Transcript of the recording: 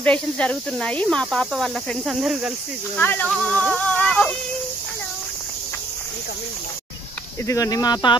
Celebrations జరుగుతున్నాయి. మా పాప వాళ్ళ ఫ్రెండ్స్ అందరూ కలిసి ఇదిగోండి మా పాప.